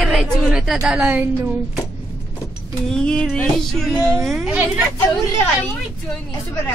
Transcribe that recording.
Rechu nuestra tabla de no. Qué rechu. Es muy regalí. Es súper.